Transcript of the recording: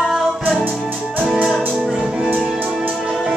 I'll bet you could have a room.